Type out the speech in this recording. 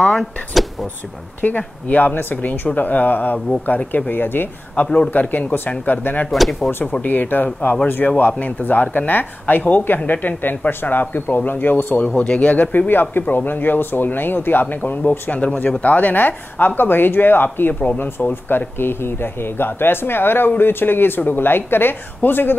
Not possible, ठीक है। ये आपने स्क्रीनशॉट वो करके भैया जी अपलोड करके इनको सेंड कर देना है। 24 से 48 आवर्स जो है वो आपने इंतज़ार करना है। I hope कि 110% आपकी प्रॉब्लम जो है वो सॉल्व हो जाएगी। अगर फिर भी आपकी प्रॉब्लम जो है वो सॉल्व नहीं होती, आपने कमेंट बॉक्स के अंदर मुझे बता देना है, आपका भाई जो है आपकी ये प्रॉब्लम सॉल्व करके ही रहेगा। तो ऐसे में अगर वीडियो अच्छी लगी इस वीडियो को लाइक करें, हो सके।